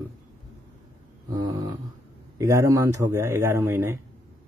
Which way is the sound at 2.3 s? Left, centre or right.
Centre.